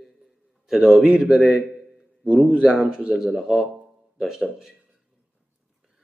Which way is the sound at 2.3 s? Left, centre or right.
Right.